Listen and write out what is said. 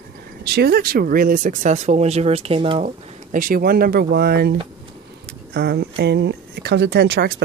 She was actually really successful when she first came out. Like, she won number 1, and it comes with 10 tracks, but